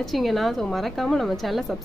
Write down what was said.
நினச்சிங்கன்னா ஸோ மறக்காமல் நம்ம சேனலை.